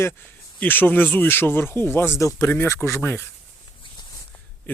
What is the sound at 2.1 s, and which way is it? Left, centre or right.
Speech, left.